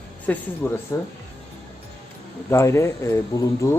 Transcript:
Sessiz burası. Daire bulunduğu